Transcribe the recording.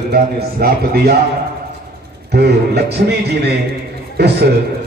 ने श्राप दिया तो लक्ष्मी जी ने उस।